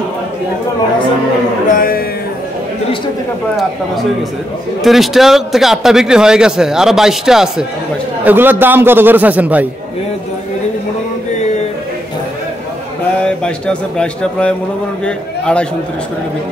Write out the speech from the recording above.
প্রায় 30টা থেকে প্রায় 8টা বেচা হয়ে গেছে। 30টা থেকে 8টা বিক্রি হয়ে গেছে, আরো 22টা আছে। এগুলোর দাম কত করে চাইছেন ভাই? মনে করুন যে প্রায় 22টা আছে, 22টা প্রায় মনে করুন যে 28-29 করে বিক্রি।